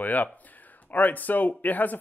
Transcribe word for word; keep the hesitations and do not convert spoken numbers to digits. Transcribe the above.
Way up. All right, so it has a